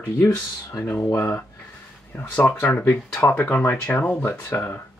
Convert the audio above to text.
To use. I know socks aren't a big topic on my channel, but